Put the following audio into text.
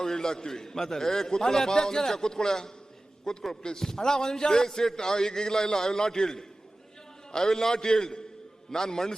Yield ಆಗ್ತೀವಿ. ಮಾತಾಡಿ. ಏ, ಕೂತ್ಕೊಳ್ಳಪ್ಪ, ಒಂದ್ ನಿಮಿಷ ಕೂತ್ಕೊಳ್ಳ, ಕೂತ್ಕೊಳ್ಳ ಪ್ಲೀಸ್. ಅಲ್ಲ, ಒಂದ್ ನಿಮಿಷ. Please sit. ಈಗ ಇಲ್ಲ ಇಲ್ಲ, I will not yield, I will not yield. ನಾನು.